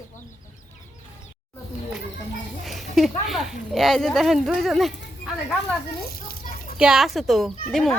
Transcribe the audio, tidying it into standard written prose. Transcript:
এই যে দেখেন দুইজনে কে আছে তো দিমু।